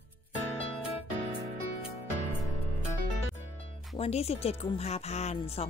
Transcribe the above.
วันที่ 17 กุมภาพันธ์